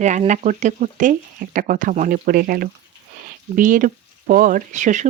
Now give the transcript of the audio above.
রান্না করতে করতে একটা কথা মনে পড়ে গেল। বিয়ের পর শ্বশুর।